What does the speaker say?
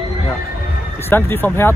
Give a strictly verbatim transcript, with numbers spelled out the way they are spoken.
Ja. Ich danke dir vom Herzen.